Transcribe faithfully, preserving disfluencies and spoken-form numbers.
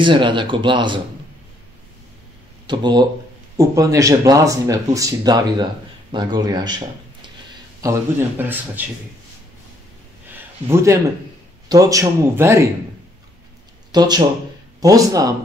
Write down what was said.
Vyzerať ako blázon. To bolo úplne, že bláznivé pustiť Dávida na Goliáša. Ale budem presvedčivý. Budem to, čomu verím, to, čo poznám.